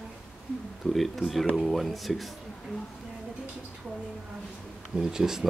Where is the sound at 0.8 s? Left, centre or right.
Centre.